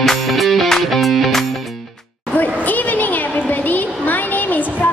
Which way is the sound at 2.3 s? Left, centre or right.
Left.